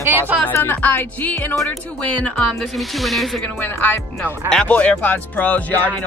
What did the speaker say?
And follow us on the IG in order to win. There's going to be two winners. They're going to win Apple AirPods Pros. You already know.